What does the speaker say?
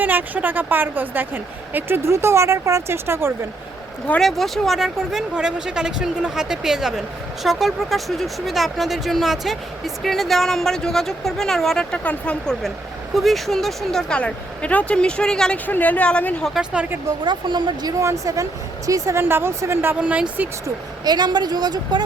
100 টাকা পার গজ। দেখেন, একটু দ্রুত অর্ডার করার চেষ্টা করবেন। ঘরে বসে অর্ডার করবেন, ঘরে বসে কালেকশনগুলো হাতে পেয়ে যাবেন। সকল প্রকার সুযোগ সুবিধা আপনাদের জন্য আছে। স্ক্রিনে দেওয়া নাম্বারে যোগাযোগ করবেন আর অর্ডারটা কনফার্ম করবেন। খুবই সুন্দর সুন্দর কালার। এটা হচ্ছে মিশরি কালেকশন, রেলওয়ে আলামিন hawkers market, Bogura. Phone নম্বর 01737779962। এই নাম্বারে যোগাযোগ করে।